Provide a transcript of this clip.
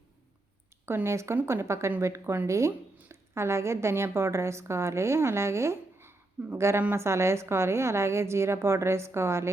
కొన్ని వేసుకొని కొన్ని పక్కన పెట్టుకోండి. అలాగే ధనియా పౌడర్ వేసుకోవాలి. అలాగే గరం మసాలా వేసుకోవాలి. అలాగే జీరా పౌడర్ వేసుకోవాలి.